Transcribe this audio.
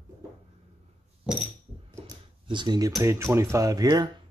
This is going to get paid 25 here.